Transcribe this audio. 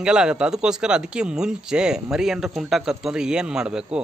ಹಂಗೆಲ್ಲ ಆಗುತ್ತೆ. ಅದಕ್ಕೋಸ್ಕರ ಅದಕ್ಕೆ ಮುಂಚೆ ಮರಿ ಏನಾರ ಕುಂಟಾಕತ್ತು ಅಂದರೆ ಏನು ಮಾಡಬೇಕು?